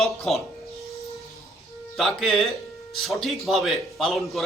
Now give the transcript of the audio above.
লক্ষণ তাকে সঠিকভাবে পালন করা।